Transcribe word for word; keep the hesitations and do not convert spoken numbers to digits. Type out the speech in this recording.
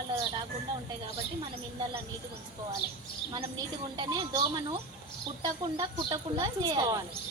రాకుండా ఉంటాయి కాబట్టి మనం ఇళ్ళల్లో నీట్గా ఉంచుకోవాలి. మనం నీట్గా ఉంటేనే దోమను పుట్టకుండా కుట్టకుండా చేయాలి.